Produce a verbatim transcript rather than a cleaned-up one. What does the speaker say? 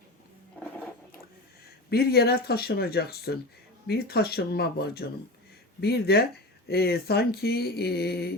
Bir yere taşınacaksın. Bir taşınma var canım. Bir de e, sanki e,